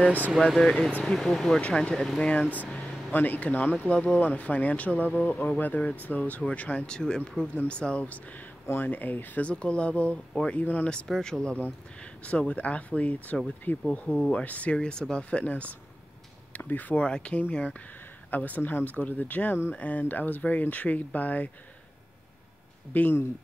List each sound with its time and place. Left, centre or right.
0.5 s speech: centre
1.6 s speech: centre
3.1 s speech: left
8.6 s speech: left
11.1 s speech: centre
11.5 s speech: left
17.0 s speech: centre
22.9 s speech: left